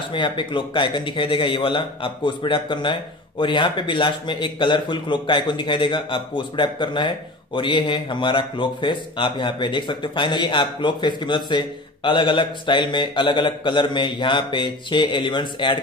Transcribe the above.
में यहाँ पे क्लॉक का आइकन दिखाई देगा, ये वाला, आपको उस पर टैप करना है। और यहाँ पे भी लास्ट में एक कलरफुल क्लॉक का आइकन दिखाई देगा, आपको उस पर टैप करना है। और ये है हमारा क्लॉक फेस, आप यहाँ पे देख सकते हो। फाइनली आप क्लॉक फेस की मदद से अलग अलग स्टाइल में अलग अलग कलर में यहाँ पे 6 एलिमेंट्स ऐड।